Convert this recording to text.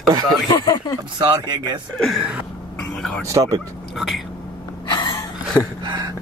Sorry. I'm sorry, I guess. Oh my God. Stop it. Okay.